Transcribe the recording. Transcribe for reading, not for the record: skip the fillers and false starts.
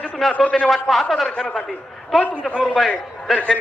तुम्ही आतुरतेने वाट पाहता दर्शनासाठी, तो तुमच्या समोर उभा आहे. दर्शन.